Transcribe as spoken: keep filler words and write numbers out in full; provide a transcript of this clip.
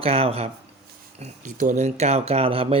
เก้า ครับ อีกตัวหนึ่งเก้าเก้า นะครับไม่